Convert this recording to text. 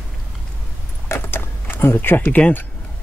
I'm going to check again.